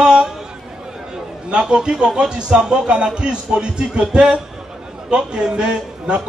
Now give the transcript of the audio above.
Nakoki kokotisa mboka na crise politique te, tokende na.